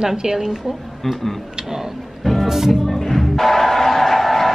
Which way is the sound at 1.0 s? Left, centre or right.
Centre.